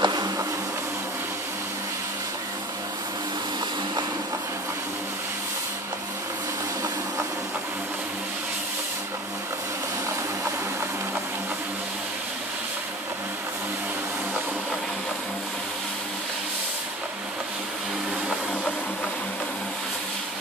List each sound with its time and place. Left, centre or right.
0.0 s printer: right